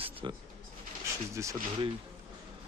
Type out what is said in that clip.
360 гривень.